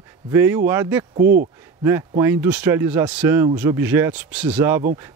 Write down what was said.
Veio o Art Deco, né? Com a industrialização, os objetos precisavam